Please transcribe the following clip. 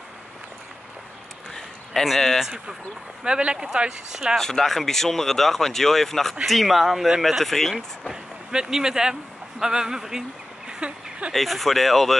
En, Het is niet super vroeg. We hebben lekker thuis geslapen. Het is vandaag een bijzondere dag, want Jill heeft vandaag 10 maanden met de vriend. Niet met hem, maar met mijn vriend. Even voor de helder.